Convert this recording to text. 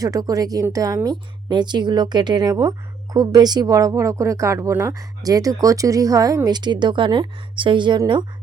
ছোট করে কিন্তু আমি নেচিগুলো কেটে নেব। খুব বেশি বড় বড় করে কাটবো না, যেহেতু কচুরি হয় মিষ্টির দোকানে, সেই জন্য।